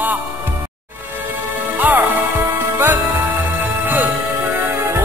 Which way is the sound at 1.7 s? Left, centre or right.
Right.